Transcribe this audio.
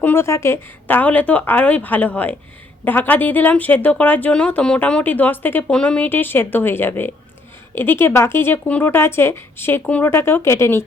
কুমড়ো থাকে তাহলে তো আরোই ভালো হয়। ঢাকা দিয়ে দিলাম সেদ্ধ করার জন্য। তো মোটামুটি 10 থেকে 15 মিনিটেই সেদ্ধ হয়ে যাবে। এদিকে বাকি যে কুমড়োটা আছে সেই কুমড়োটাকেও কেটে নিচ্ছি।